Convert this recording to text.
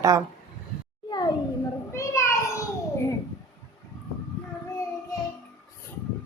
കേട്ടോ.